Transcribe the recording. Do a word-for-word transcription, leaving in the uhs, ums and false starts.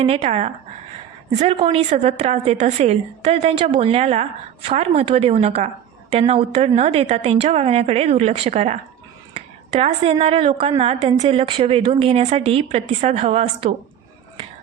टाळा. जर कोणी सतत त्रास देत असेल तर त्यांच्या बोलण्याला फार महत्त्व देऊ नका. त्यांना उत्तर न देता त्यांच्या वागण्याकडे दुर्लक्ष करा. त्रास देणाऱ्या लोकांना त्यांचे लक्ष वेधून घेण्यासाठी प्रतिसाद हवा असतो.